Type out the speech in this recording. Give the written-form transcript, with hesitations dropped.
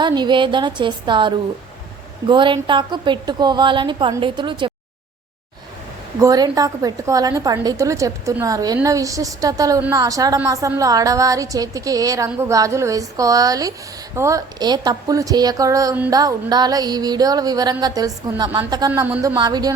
నివేదన చేస్తారు. గోరింటాకు పెట్టుకోవాలని పండితులు చెప్తున్నారు. ఎన్నో విశిష్టతలు ఉన్న ఆషాఢ మాసంలో ఆడవారి చేతికి ఏ రంగు గాజులు వేసుకోవాలి, ఏ తప్పులు చేయకుండా ఉండాలో ఈ వీడియోలో వివరంగా తెలుసుకుందాం. అంతకన్నా ముందు మా వీడియో.